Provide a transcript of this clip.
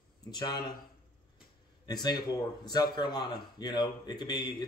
In China, in Singapore, in South Carolina, you know, it could be.